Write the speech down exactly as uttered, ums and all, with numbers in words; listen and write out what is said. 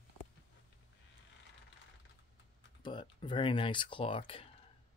But very nice clock.